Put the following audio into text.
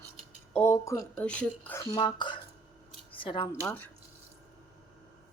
Orkun Işıtmak selamlar.